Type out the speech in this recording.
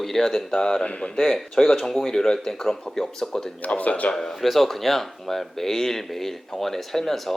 일해야 된다라는 건데 저희가 전공의로 일할 땐 그런 법이 없었거든요. 없었죠. 그래서 그냥 정말 매일매일 병원에 살면서.